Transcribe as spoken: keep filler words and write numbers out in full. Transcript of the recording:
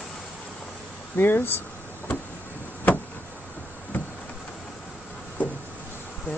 Mirrors.